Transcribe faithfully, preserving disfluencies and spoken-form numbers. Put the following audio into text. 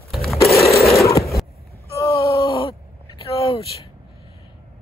Oh, coach.